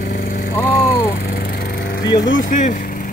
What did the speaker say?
Oh, the elusive.